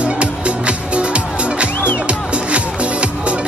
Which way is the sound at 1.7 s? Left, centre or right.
Left.